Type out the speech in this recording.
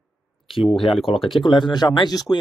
Que o Reale coloca aqui é que o Levinas jamais desconheceu.